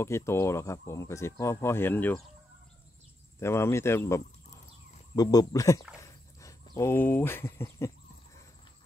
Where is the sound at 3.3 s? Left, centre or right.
Centre.